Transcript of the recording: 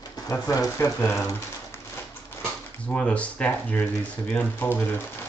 That's it's got the. It's one of those stat jerseys. So if you unfold it,